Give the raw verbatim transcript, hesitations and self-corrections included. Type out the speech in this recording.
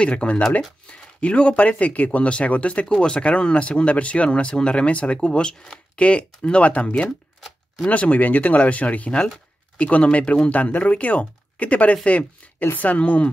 Recomendable. Y luego parece que cuando se agotó este cubo sacaron una segunda versión, una segunda remesa de cubos que no va tan bien. No sé muy bien, yo tengo la versión original y cuando me preguntan, del Rubiqueo, ¿qué te parece el Sun Moon?